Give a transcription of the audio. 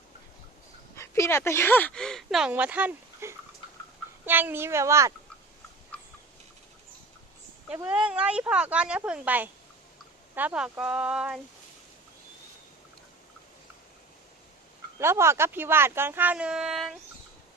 พี่นาตยาหน่องมาท่าน ย่างนี้แม่วาด อย่าพึ่งรออีพ่อก่อนอย่าพึ่งไป รอพ่อก่อน รอพ่อกับพี่วาดก่อนข้าวหนึง